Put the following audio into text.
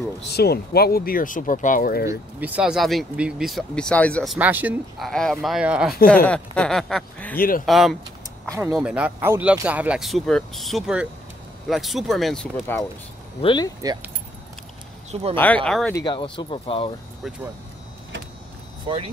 Soon. What would be your superpower, Eric? Besides smashing, my You know, I don't know, man. I would love to have like Superman superpowers. Really? Yeah. Superman. I already got a superpower. Which one? 40?